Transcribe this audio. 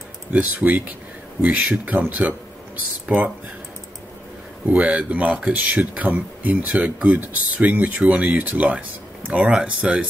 This week we should come to a spot where the market should come into a good swing, which we want to utilize. All right, so